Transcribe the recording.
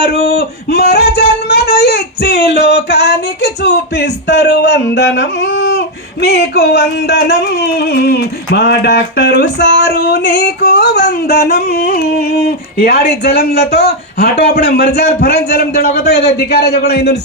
మరో జన్మను ఇచ్చి లోకానికి చూపిస్తారు. వందనం మీకు వందనం, మా డాక్టరు సారు నీకు వందనం. याडी जलम लतो हाटो आपणे मरजार फरन जलम देणो कतो ये दिकारे जकोण इंदुन।